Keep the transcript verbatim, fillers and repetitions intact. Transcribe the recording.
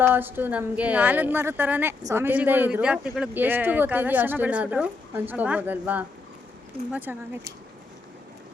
ಅಷ್ಟು ನಮಗೆ ಆಲದ ಮರ ತರಾನೇ ಸ್ವಾಮೀಜಿಗಳು ಇದ್ರು ವಿದ್ಯಾರ್ಥಿಗಳು ಎಷ್ಟು ಗೊತ್ತಿದೆಯೋ ಅಷ್ಟನ್ನಾದರೂ ಹಂಚ್ಕೋಬೋದಲ್ವಾ. ತುಂಬಾ ಚೆನ್ನಾಗೈತೆ.